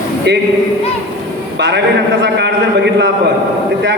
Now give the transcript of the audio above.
एक 12वी नंतरचा काळ जर बघितला आपण तर त्या.